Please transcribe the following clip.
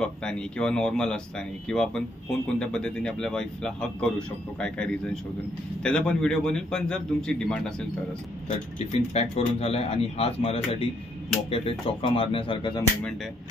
बघताना किंवा नॉर्मल असताना किंवा आपण कोणकोणत्या पद्धतीने आपल्या वाईफला हग करू शकतो, काय काय रिझन शोधून, त्याचा पण व्हिडिओ बनेल, पण जर तुमची डिमांड असेल तरच. तर टिफिन पॅक करून झाला आहे आणि हाच माझ्यासाठी मौके पे चौका मारण्यासारखाचा मुवमेंट आहे.